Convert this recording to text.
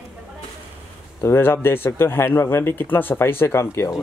तो वैसे आप देख सकते हो हैंडवर्क में भी कितना सफाई से काम किया हुआ है।